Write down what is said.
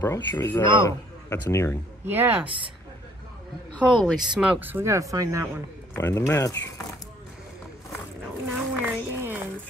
Brooch or is that No. That's an earring. Yes. Holy smokes, we got to find that one. Find the match. I don't know where it is.